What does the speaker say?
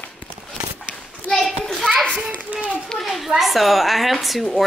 Like the cat gives me and put it right. So I have to